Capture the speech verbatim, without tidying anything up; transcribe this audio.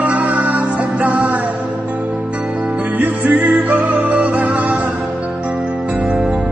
Eyes have died. You see more than I.